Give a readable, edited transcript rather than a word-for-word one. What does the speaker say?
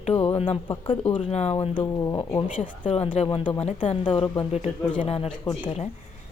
ನಮ್ಮ ಪಕ್ಕದ ಊರಿನ ಒಂದು ವಂಶಸ್ಥರು, ಅಂದರೆ ಒಂದು ಮನೆತನದವರು ಬಂದುಬಿಟ್ಟು ಪೂಜೆನ ನಡೆಸ್ಕೊಡ್ತಾರೆ.